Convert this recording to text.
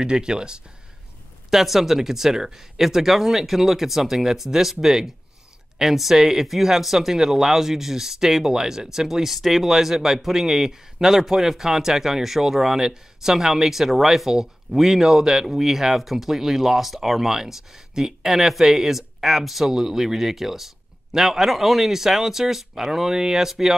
Ridiculous. That's something to consider. If the government can look at something that's this big and say, if you have something that allows you to stabilize it, simply stabilize it by putting another point of contact on your shoulder on it, somehow makes it a rifle, we know that we have completely lost our minds. The NFA is absolutely ridiculous. Now, I don't own any silencers. I don't own any SBRs.